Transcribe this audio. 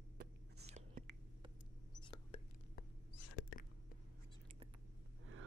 Sleep, sleep, sleep, sleep.